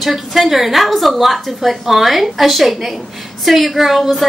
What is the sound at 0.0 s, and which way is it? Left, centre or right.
A woman's voice, centre.